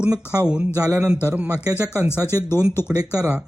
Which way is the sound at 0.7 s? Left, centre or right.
Right.